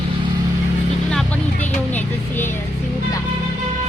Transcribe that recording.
तिथून आपण इथे घेऊन यायचं सीवूडला.